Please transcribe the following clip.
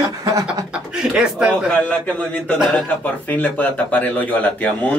Ojalá que Movimiento Naranja por fin le pueda tapar el hoyo a la tía Mundo.